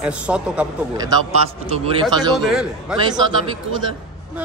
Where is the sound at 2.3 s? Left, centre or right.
Centre.